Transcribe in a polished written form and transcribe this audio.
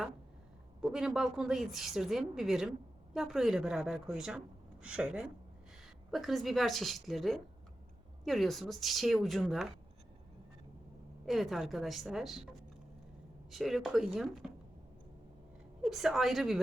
Bu benim balkonda yetiştirdiğim biberim. Yaprağıyla beraber koyacağım. Şöyle. Bakınız biber çeşitleri. Görüyorsunuz çiçeği ucunda. Evet arkadaşlar. Şöyle koyayım. Hepsi ayrı biber.